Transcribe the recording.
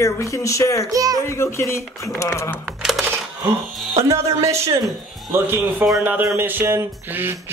Here, we can share. Yeah. There you go, kitty. Another mission. Looking for another mission.